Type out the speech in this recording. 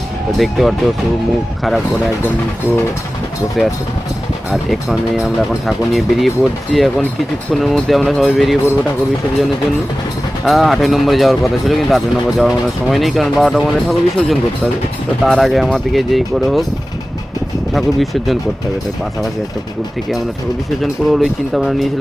তো দেখতে পাচ্ছ শুভ মুখ খারাপ করে একদম পুরো বসে আছে। আর এখানে আমরা এখন ঠাকুর নিয়ে বেরিয়ে পড়ছি। এখন কিছুক্ষণের মধ্যে আমরা সবাই বেরিয়ে পড়বো ঠাকুর বিসর্জনের জন্য। 8 নম্বরে যাওয়ার কথা ছিল, কিন্তু 8 নম্বর যাওয়ার মতো সময় নেই, কারণ 12টার মধ্যে ঠাকুর বিসর্জন করতে হবে। তো তার আগে আমাদেরকে যেই করে হোক ঠাকুর বিসর্জন করতে হবে। তাই পাশাপাশি একটা পুকুর থেকে আমরা ঠাকুর বিসর্জন করবো ওই চিন্তা ভাবনা নিয়েছিলাম।